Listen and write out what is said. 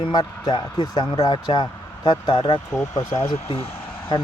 Purimañca disaṃ rājā, dhataraṭṭho pasāsati.